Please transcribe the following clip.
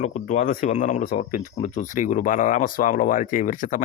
ద్వాదశి వందనములు సమర్పించుకుని శ్రీ గురు బాలరామస్వాముల వారిచే విరచితమైన.